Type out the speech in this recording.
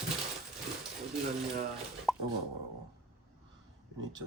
어디 갔냐? 요거. 유니트.